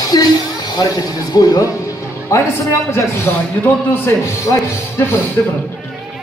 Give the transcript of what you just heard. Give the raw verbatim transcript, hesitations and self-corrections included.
İlk hareketimiz buydu. Aynısını yapmayacaksınız ama. You don't do same. Right? Different, different.